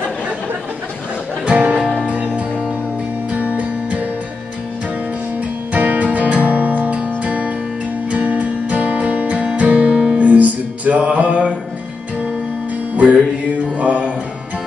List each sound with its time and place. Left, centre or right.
1.4 s music: right
3.3 s music: right
5.7 s music: right
12.9 s music: right